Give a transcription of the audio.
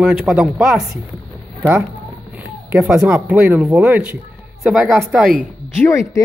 Volante para dar um passe, tá? Quer fazer uma plaina no volante? Você vai gastar aí de 80